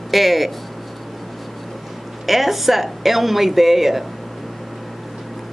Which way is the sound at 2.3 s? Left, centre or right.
Centre.